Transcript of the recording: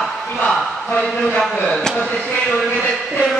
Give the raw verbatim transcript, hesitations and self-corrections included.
今トリプルジャンプ、そしてシェールを抜けてテーブル。